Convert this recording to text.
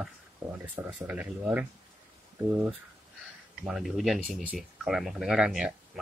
Kalau ada suara-suara dari luar. Terus emang lagi hujan di sini sih, kalau emang kedengaran ya.